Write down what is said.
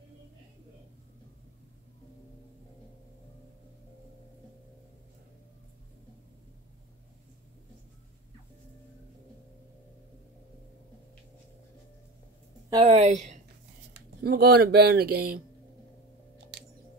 Alright, I'm going to burn the game.